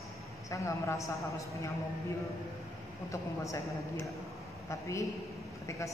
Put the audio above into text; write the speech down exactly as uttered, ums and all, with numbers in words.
Saya nggak merasa harus punya mobil untuk membuat saya bahagia. Tapi ketika